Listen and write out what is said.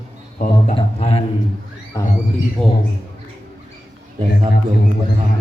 พร้อมกับท่าน วุฒิพงศ์ นะครับโยมอุปถัมภ์